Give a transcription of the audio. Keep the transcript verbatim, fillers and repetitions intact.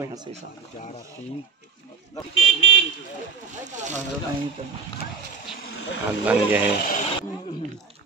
हाथ बन गया है।